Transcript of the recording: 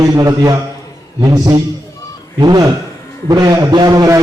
നടത്തിയ ലിൻസി, ഇന്ന് ഇവിടെ അധ്യാപകരായി.